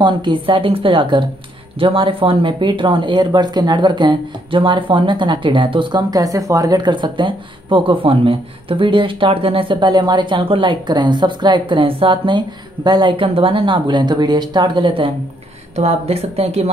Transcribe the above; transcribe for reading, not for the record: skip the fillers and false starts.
Phone की settings पे जाकर जो हमारे फ़ोन में पीट्रॉन एयरबड्स के नेटवर्क हैं जो हमारे फ़ोन में कनेक्टेड हैं, तो उसको हम कैसे फॉरगेट कर सकते हैं पोको फ़ोन में। तो वीडियो स्टार्ट करने से पहले हमारे चैनल को लाइक करें, सब्सक्राइब करें, साथ में बेल आइकन दबाना ना भूलें। तो वीडियो स्टार्ट कर लेते हैं। तो आप देख सकते हैं कि।